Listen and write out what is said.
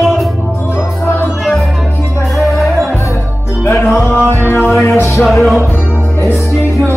Çoktan belki de ben hala yaşarım eski.